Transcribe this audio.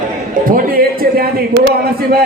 48 છે ત્યાંથી. બોલો અમરસિંહભાઈ.